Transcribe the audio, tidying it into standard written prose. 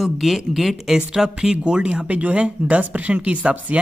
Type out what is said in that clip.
Get extra free gold यहाँ पे जो है 10% के हिसाब से।